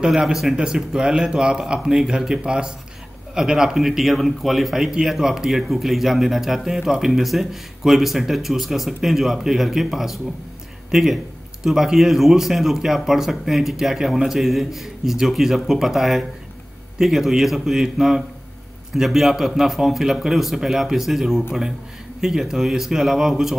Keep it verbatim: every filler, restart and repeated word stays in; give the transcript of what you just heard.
यहाँ पे सेंटर सिर्फ ट्वेल्व है, तो आप अपने घर के पास, अगर आपने tier one qualify किया है तो आप टीयर टू के लिए एग्जाम देना चाहते हैं तो आप इनमें से कोई भी सेंटर चूज़ कर सकते हैं जो आपके घर के पास हो, ठीक है। तो बाकी ये रूल्स हैं जो कि आप पढ़ सकते हैं कि क्या क्या होना चाहिए, जो कि सबको पता है, ठीक है। तो ये सब कुछ इतना जब भी आप अपना form fill up करें उससे पहले आप इसे ज़रूर पढ़ें, ठीक है। तो इसके अलावा कुछ।